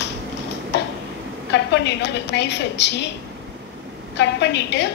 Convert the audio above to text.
Cut பண்ணிடணும். Knife வச்சு cut பண்ணிவிட்டு.